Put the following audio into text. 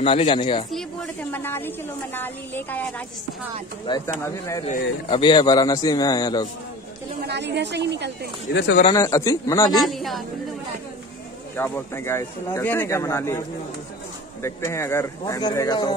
मनाली जाने का। इसलिए बोल रहे थे मनाली चलो, मनाली लेकर आया राजस्थान। राजस्थान अभी नहीं रे, अभी है वाराणसी में आए हैं लोग। चलो मनाली इधर से ही निकलते हैं। इधर से वाराणसी मनाली, हाँ, कुल्लू मनाली। क्या बोलते हैं गाइस, चलते हैं क्या मनाली? देखते हैं अगर टाइम रहेगा तो।